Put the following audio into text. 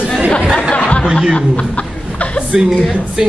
For you. Sing.